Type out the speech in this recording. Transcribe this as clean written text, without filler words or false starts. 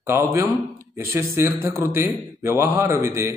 ಕಾವ್ಯಂ ಯಶಸ್ಸೀರ್ಥಕೃತೆ ವ್ಯವಹಾರವಿದೆ.